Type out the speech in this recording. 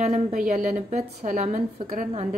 እኛንም በያለንበት ሰላምን፣ ፍቅርን፣ አንድ